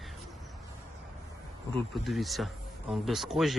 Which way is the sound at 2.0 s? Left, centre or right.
Centre.